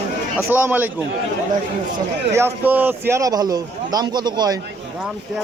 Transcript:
আসসালামু আলাইকুম। পেঁয়াজ তো চেহারা ভালো, দাম কত কয়? দাম।